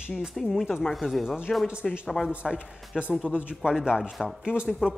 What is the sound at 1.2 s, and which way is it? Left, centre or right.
Speech, centre.